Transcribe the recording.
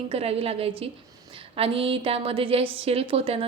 करावी लागायची. आणि त्यामध्ये ज्या शेल्फ होत्या ना.